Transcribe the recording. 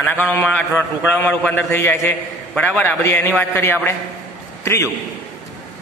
નાના કણોમાં અથવા ટુકડાઓમાં રૂપાંતર થઈ જાય છે, બરાબર? આ બધી એની વાત કરીએ આપણે. ત્રીજું.